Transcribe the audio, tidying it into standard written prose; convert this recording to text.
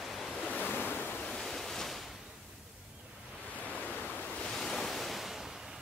(no speech)